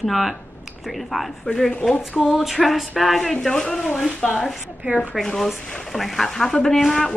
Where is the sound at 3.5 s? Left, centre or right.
Centre.